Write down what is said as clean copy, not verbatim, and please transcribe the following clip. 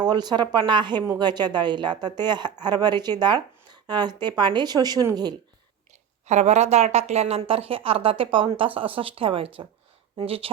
ओलसरपणा आहे मुगाच्या डाळीला, तर ते हरभऱ्याची डाळ ते पाणी शोषून घेईल. हरभरा डाळ टाकल्यानंतर हे अर्धा ते पाऊण तास असंच ठेवायचं, म्हणजे छान.